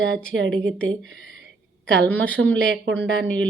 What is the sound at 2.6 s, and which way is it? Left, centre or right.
Speech, right.